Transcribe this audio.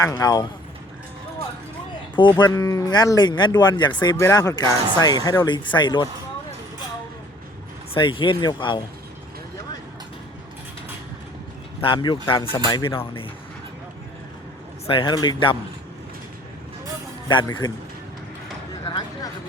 ตั้งเอา ผู้เพิ่นงานเร่งงานด่วนอยาก save เวลาเพิ่นก็ใส่ไฮดรอลิกใส่รถ ใส่เครนยกเอา ตามยุคตามสมัยพี่น้องนี่ ใส่ไฮดรอลิกดำดันขึ้น